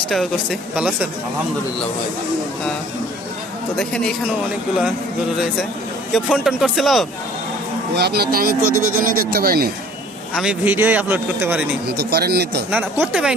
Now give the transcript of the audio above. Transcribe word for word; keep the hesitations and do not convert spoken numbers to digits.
চেষ্টা করছি। ভালো আছেন? আলহামদুলিল্লাহ ভাই। আহ, তো দেখেন এখানেও অনেকগুলা গরু রয়েছে। কেউ ফোন টোন করছিল? ও আপনার তো আমি প্রতিবেদনই দেখতে পাইনি। আমি ভিডিওই আপলোড করতে পারিনি। তো করেননি তো? না না, করতে পারিনি।